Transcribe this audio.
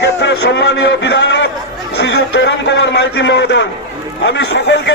ক্ষেত্রে সম্মানীয় বিধায়ক শ্রীযুক্ত তরুণ কুমার মাইতি মহোদয়, আমি সকলকে।